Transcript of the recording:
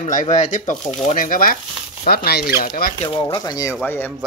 Em lại về tiếp tục phục vụ anh em các bác. Tết này thì các bác chơi vô rất là nhiều, bởi vì em.